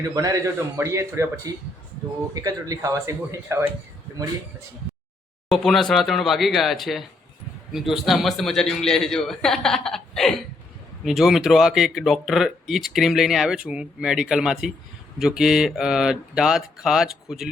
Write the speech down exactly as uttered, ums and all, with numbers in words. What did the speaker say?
બનાવી રહેજો. તો મળીએ થોડી વાર પછી. તો એક જ રોટલી ખાવાશે, બહુ નહીં ખાવાય. તો મળીએ પછી. બપોરના સાડા ત્રણ વાગી ગયા છે ને જોશના મસ્ત મજાની ઊંઘ લે છે જો. ને જો મિત્રો, આ કંઈક doctor inch cream લઈને આવ્યો છું મેડિકલમાંથી, જો કે અ, દાંત, ખાજ, ખુજલી.